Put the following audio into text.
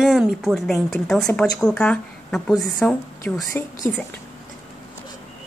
Por dentro, então você pode colocar na posição que você quiser.